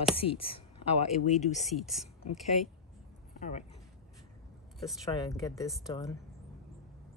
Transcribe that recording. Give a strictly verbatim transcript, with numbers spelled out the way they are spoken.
Seeds, our ewedu seeds. Okay, all right, let's try and get this done.